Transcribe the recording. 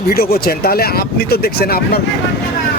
Video করছেন, তাহলে আপনি তো দেখছেন আপনার।